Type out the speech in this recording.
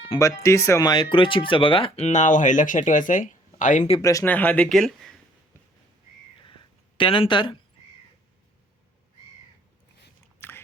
32 मायक्रोचिपचं बघा नाव आहे, लक्षात ठेवायचं आहे. IMP प्रश्न आहे हा देखील. त्यानंतर.